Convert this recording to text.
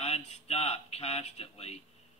Non-stop, constantly.